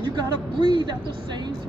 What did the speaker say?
You got to breathe at the same time.